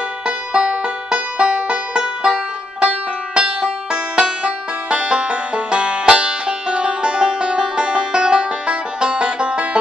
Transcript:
(no speech)